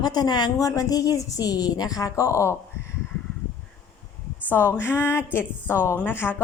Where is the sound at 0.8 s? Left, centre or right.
Left.